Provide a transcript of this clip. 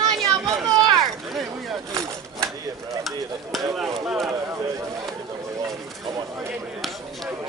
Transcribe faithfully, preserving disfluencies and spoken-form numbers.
On, y'all, one more.